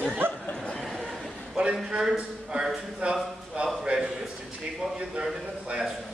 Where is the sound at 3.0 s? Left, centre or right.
Right.